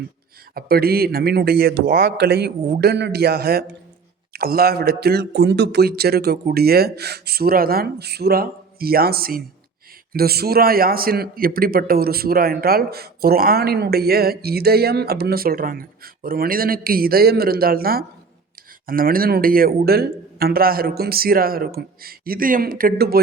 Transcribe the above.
அப்படி நம்மினுடைய துஆக்களை உடனடியாக அல்லாஹ்விடத்தில் கொண்டு போய் சேர்க்கக்கூடிய சூரா தான் சூரா யாசின். இந்த சூரா யாசின் எப்படிப்பட்ட ஒரு சூரா என்றால் குர்ஆனினுடைய இதயம் அப்படின்னு சொல்கிறாங்க. ஒரு மனிதனுக்கு இதயம் இருந்தால்தான் அந்த மனிதனுடைய உடல் நன்றாக இருக்கும், சீராக இருக்கும். இதயம் கெட்டு போய்.